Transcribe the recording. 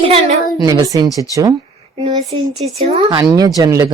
నివసించుచు నివసించుచు అన్యజనులుగా.